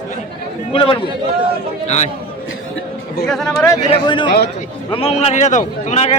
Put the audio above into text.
কোনে পারবো? আয়। ঠিক আছে না বারে ধীরে বইনু। মামা উনার হিরা দাও তোমরা আগে।